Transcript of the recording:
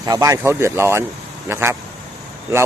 ชาวบ้านเขาเดือดร้อนนะครับ เรา